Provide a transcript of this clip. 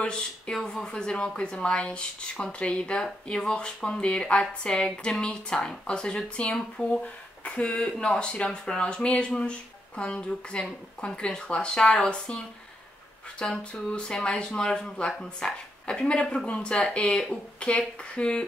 Hoje eu vou fazer uma coisa mais descontraída e eu vou responder à tag de Me Time, ou seja, o tempo que nós tiramos para nós mesmos quando queremos relaxar ou assim. Portanto, sem mais demoras, vamos lá começar. A primeira pergunta é: o que é que